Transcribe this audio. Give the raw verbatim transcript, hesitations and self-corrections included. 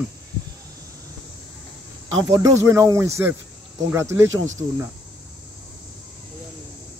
And for those wey no win sef, congratulations to una.